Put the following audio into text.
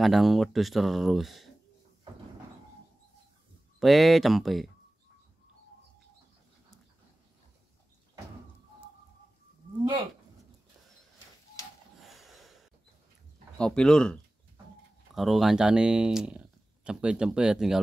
Kandang wedhus terus. Pe cempe. Ngopi lur karo ngancane cempe-cempe tinggal.